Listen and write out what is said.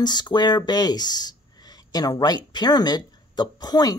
Square base. In a right pyramid, the point